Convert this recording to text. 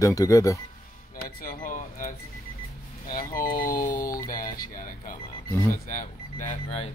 Them together. That whole dash gotta come out because that right.